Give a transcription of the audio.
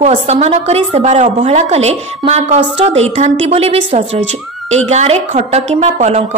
ଅସମ୍ମାନ କରି ସେବାରେ ଅବହେଳା କଲେ ମା କଷ୍ଟ ଦେଇଥାନ୍ତି ବୋଲି ବିଶ୍ୱାସ ରହିଛି। ଏହି ଗାଁରେ ଖଟ କିମ୍ବା ପଲଙ୍କ।